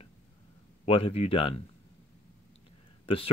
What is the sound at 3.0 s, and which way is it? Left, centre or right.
Speech, centre.